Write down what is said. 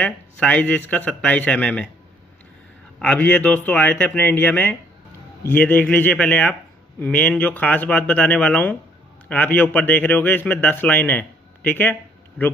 Size इसका 27 mm है। अब ये दोस्तों आए थे अपने इंडिया में, ये देख लीजिए पहले आप। मेन जो ख़ास बात बताने वाला हूँ, आप ये ऊपर देख रहे होगे इसमें 10 लाइन है, ठीक है।